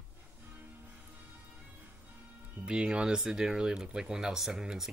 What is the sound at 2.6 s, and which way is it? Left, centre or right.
Speech, centre.